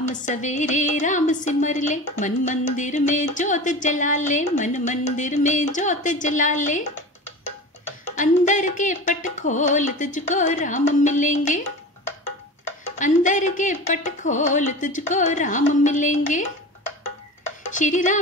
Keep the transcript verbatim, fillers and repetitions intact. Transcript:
सवेरे राम सिमर ले, मन मंदिर में जोत जला ले, मन मंदिर में जोत जला ले। अंदर के पट खोल तुझको राम मिलेंगे, अंदर के पट खोल तुझको राम मिलेंगे। श्री राम।